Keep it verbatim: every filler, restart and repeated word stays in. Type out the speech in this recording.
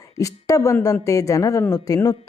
ಇಷ್ಟ ಬಂದಂತೆ ಜನರನ್ನು ತಿನ್ನುತ್ತಾ.